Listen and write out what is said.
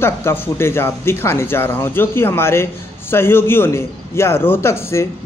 का फुटेज आप दिखाने जा रहा हूं, जो कि हमारे सहयोगियों ने यह रोहतक से।